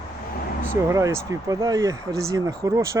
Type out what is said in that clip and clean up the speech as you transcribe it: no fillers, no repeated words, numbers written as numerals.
Все грає, співпадає, резина хороша.